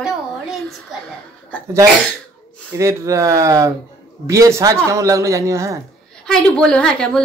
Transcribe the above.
Orange colour. যাই হোক, এদের বিয়ের সাজ কেমন লাগলো জানিও। হ্যাঁ হ্যাঁ, একটু বলো। হ্যাঁ, কেমন।